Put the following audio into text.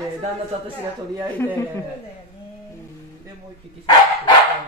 旦那と私が取り合いで。そうだよね。うん、でもう一匹探して。